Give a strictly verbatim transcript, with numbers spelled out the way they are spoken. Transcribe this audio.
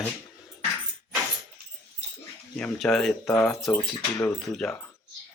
ही आमच्या इयत्ता चौथीतील ऋतुजा.